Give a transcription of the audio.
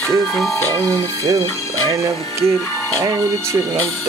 Different, falling in the feeling, but I ain't never get it. I ain't really tripping, I'm.